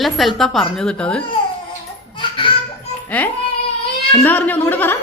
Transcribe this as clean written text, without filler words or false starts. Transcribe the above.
സ്ഥലത്താ പറഞ്ഞത് കേട്ടോ അത്. എന്താ പറഞ്ഞ? ഒന്നുകൂടെ പറ.